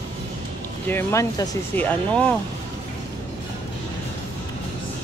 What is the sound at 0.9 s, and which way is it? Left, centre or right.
Speech, centre.